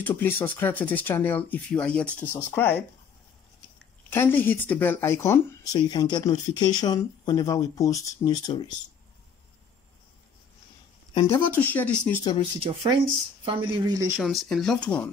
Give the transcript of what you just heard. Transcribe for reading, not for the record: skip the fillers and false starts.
To please subscribe to this channel if you are yet to subscribe. Kindly hit the bell icon so you can get notification whenever we post new stories. Endeavor to share these new stories with your friends, family, relations, and loved ones.